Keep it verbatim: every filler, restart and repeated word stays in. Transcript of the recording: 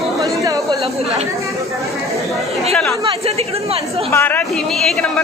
पळून जावं कोल्हापूरला. चला. इकडून माणसं, तिकडून माणसं. बारा धीमी एक नंबर.